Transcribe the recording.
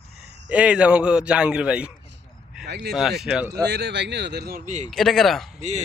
এই যে আমাকে জাহাঙ্গীর ভাই। মাশাআল্লাহ। এটা কেরা?